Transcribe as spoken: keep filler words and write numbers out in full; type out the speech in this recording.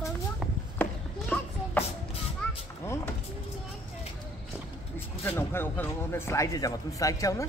Scooter না, ওখানে ওখানে ওখানে স্লাইডে যাবা। তুমি স্লাইড চাও না?